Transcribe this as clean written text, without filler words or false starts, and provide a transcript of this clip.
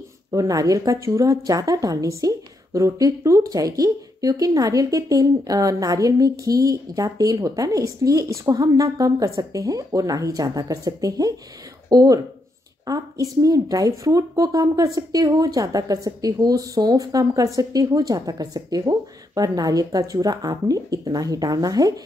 और नारियल का चूरा ज़्यादा डालने से रोटी टूट जाएगी, क्योंकि नारियल के तेल, नारियल में घी या तेल होता है ना, इसलिए इसको हम ना कम कर सकते हैं और ना ही ज़्यादा कर सकते हैं। और आप इसमें ड्राई फ्रूट को कम कर सकते हो, ज़्यादा कर सकते हो, सौंफ कम कर सकते हो, ज़्यादा कर सकते हो, पर नारियल का चूरा आपने इतना ही डालना है।